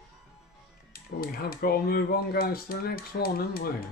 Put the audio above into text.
But we have got to move on, guys, to the next one, haven't we?